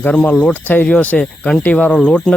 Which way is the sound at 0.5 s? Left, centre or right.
Left.